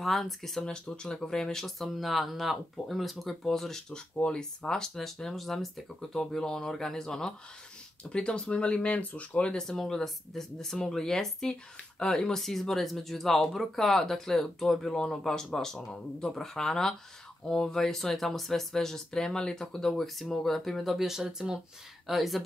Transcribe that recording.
Španski sam nešto učila neko vreme, išla sam imali smo koje pozorište u školi, svašta nešto, ne možeš zamisliti kako je to bilo ono organizovano. Pritom smo imali mencu u školi gde se moglo jesti, imao si izbora između dva obroka, dakle to je bilo ono baš, baš ono dobra hrana. Ovaj, su oni tamo sve sveže spremali, tako da uvek si mogao, na primjer, dobiješ recimo.